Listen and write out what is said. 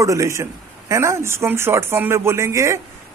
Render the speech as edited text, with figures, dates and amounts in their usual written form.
Modulation, है ना, जिसको हम शॉर्ट फॉर्म में बोलेंगे।